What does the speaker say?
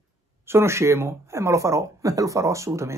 Sono scemo, ma lo farò, lo farò assolutamente.